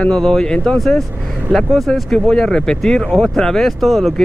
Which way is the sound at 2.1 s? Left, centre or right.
Centre.